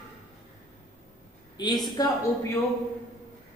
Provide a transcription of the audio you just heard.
इसका उपयोग।